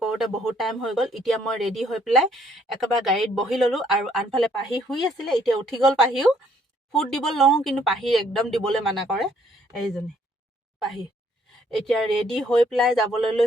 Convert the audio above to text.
কৰোঁতে বহুত টাইম হৈ গ'ল। এতিয়া মই ৰেডি হৈ পেলাই একেবাৰে গাড়ীত বহি ল'লোঁ আৰু আনফালে পাহি শুই আছিলে, এতিয়া উঠি গ'ল পাহিও। ফুট দিব লওঁ, কিন্তু পাহি একদম দিবলৈ মানা কৰে। এইজনী পাহি। এতিয়া ৰেডি হৈ পেলাই যাবলৈ।